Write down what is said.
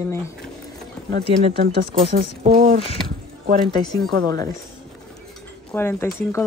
No tiene tantas cosas por 45 dólares. 45.